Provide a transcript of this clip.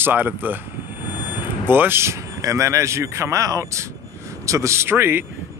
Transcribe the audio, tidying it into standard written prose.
Side of the bush, and then as you come out to the street,